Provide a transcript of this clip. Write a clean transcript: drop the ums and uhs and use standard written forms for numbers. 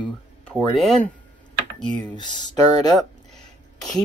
Pour it in, you stir it up, keep